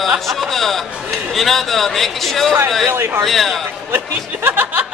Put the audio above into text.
Show the, you know, the naked show. He's trying really hard to keep it clean.